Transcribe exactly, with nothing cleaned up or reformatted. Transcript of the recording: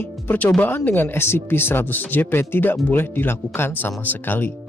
Percobaan dengan S C P seratus J P tidak boleh dilakukan sama sekali.